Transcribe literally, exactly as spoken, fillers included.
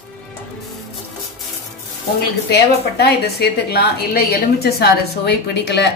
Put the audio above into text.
உங்களுக்கு தேவைப்பட்டா இதை சேர்த்துக்கலாம். இல்லை எலுமிச்சை சாறு சுவை பிடிக்கல.